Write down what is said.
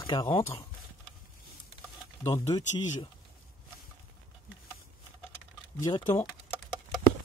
Qu'elle rentre dans deux tiges directement.